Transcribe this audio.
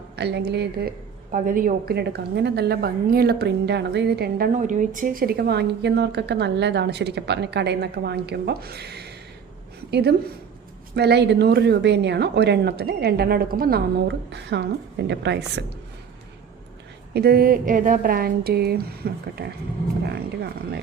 അല്ലെങ്കിൽ ഇത് പകുതി യോക്കിനെടുക്കാം. അങ്ങനെ നല്ല ഭംഗിയുള്ള പ്രിന്റാണത്. ഇത് രണ്ടെണ്ണം ഒരുമിച്ച് ശരിക്കും വാങ്ങിക്കുന്നവർക്കൊക്കെ നല്ലതാണ് ശരിക്കും പറഞ്ഞ് കടയിൽ നിന്നൊക്കെ വാങ്ങിക്കുമ്പോൾ. ഇതും വില 200 രൂപ തന്നെയാണ് ഒരെണ്ണത്തിന്. രണ്ടെണ്ണം എടുക്കുമ്പോൾ 400 ആണ് ഇതിന്റെ പ്രൈസ്. ഇത് ഏതാ ബ്രാൻഡ് നോക്കട്ടെ, ബ്രാൻഡ് കാണുന്നില്ല.